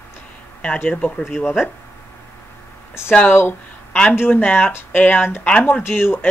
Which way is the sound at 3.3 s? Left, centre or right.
Left.